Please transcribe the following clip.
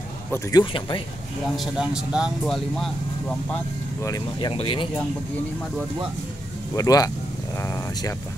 Oh, 7 sampai. Yang sedang-sedang 25, 24. 25. Yang begini? Yang begini mah 22. 22. Siapa?